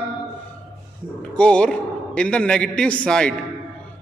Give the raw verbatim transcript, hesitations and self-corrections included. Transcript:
Core in the negative side.